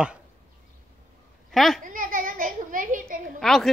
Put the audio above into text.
ฮะ เนี่ย แต่จังได๋ขึ้นเวทีเต้นให้มึง เอาขึ้น